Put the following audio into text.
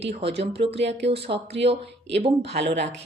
এটি হজম প্রক্রিয়াকেও সক্রিয় এবং ভালো রাখে।